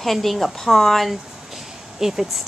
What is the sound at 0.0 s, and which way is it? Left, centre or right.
A woman's voice, centre.